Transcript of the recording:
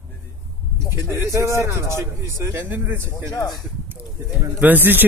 Kendini de çeksene Yeter artık, çektiyse. Kendini de çek kendini. Ben sizi.